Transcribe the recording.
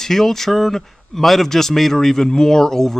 Heel turn might have just made her even more over.